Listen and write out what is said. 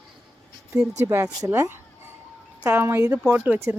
Bridge பாக்ஸில் இது போட்டு வச்சுருந்தேன்.